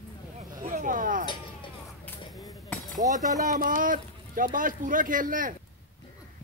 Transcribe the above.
बहुत आला अमाद, शाबाश, पूरा खेलना है।